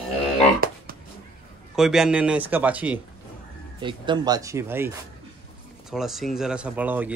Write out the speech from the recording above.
कोई बयान नहीं ना इसका, बाछी एकदम बाछी भाई। थोड़ा सिंग ज़रा सा बड़ा हो गया।